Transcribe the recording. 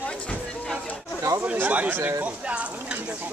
Ich glaube, das sind dieselben.